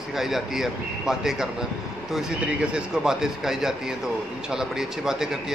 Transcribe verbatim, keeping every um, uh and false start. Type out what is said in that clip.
सिखाई जाती है बातें करना, तो इसी तरीके से इसको बातें सिखाई जाती हैं, तो इंशाल्लाह बड़ी अच्छी बातें करती है।